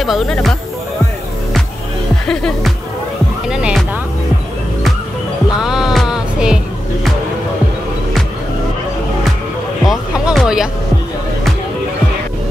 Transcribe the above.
Bự nữa đâu ba. Nó nè đó. Nó xe. Ủa không có người vậy?